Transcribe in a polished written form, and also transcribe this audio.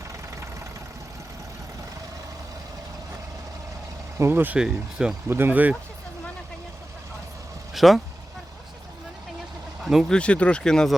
Глуши її, все, будемо за. Парковщиця з мене, звісно, така. Що? Парковщиця з мене, звісно, така. Ну включи трошки назад.